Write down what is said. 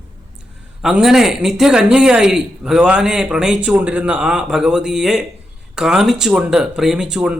അങ്ങനെ നിത്യകന്യകയായി ഭഗവാനെ പ്രണയിച്ചുകൊണ്ടിരുന്ന ആ ഭഗവതിയെ കാമിച്ചുകൊണ്ട് പ്രേമിച്ചുകൊണ്ട്.